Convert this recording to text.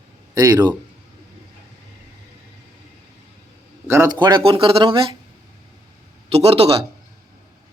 ए hero, घरात खोड्या कोण करत रे बाबा? तू करतो का?